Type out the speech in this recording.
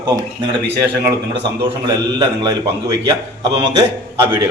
ഒപ്പം നിങ്ങളുടെ വിശേഷങ്ങളും നിങ്ങളുടെ സന്തോഷങ്ങളെല്ലാം നിങ്ങളതിൽ പങ്കുവയ്ക്കുക. അപ്പോൾ നമുക്ക് ആ വീഡിയോ.